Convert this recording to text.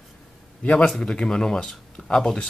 Διαβάστε και το κείμενό μας από τη